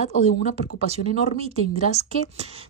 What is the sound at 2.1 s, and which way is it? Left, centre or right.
Speech, centre.